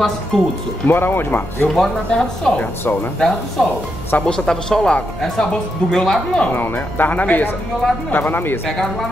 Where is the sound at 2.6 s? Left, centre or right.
Left.